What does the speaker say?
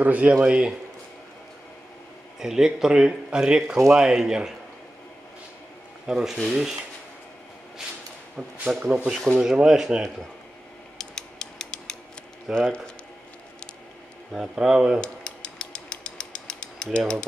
Друзья мои, электрореклайнер. Хорошая вещь. Вот на кнопочку нажимаешь на эту. Так. На правую. Левую.